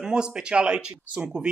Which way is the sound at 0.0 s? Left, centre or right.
Centre.